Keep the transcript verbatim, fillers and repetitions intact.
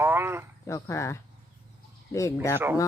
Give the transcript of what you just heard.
ง เจ้าค่ะ เลขดับเนาะ